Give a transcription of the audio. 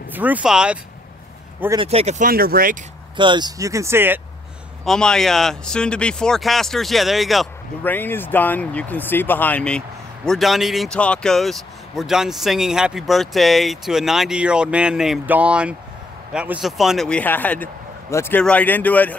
Through 5, we're gonna take a thunder break because you can see it. All my soon-to-be forecasters, yeah, there you go. The rain is done. You can see behind me. We're done eating tacos. We're done singing happy birthday to a 90-year-old man named Don. That was the fun that we had. Let's get right into it.